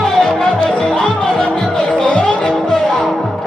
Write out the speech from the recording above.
एकादशीला माझा मित्र सोहळा निघतो या.